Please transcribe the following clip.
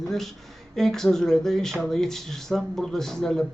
En kısa sürede inşallah yetiştirirsem bunu da sizlerle.